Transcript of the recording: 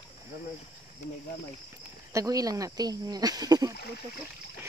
Gamay, gamay gamay. Taguy lang natin.